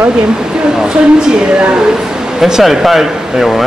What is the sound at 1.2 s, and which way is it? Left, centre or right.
A woman's voice, centre.